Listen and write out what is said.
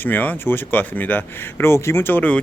보시면 좋으실 것 같습니다. 그리고 기본적으로.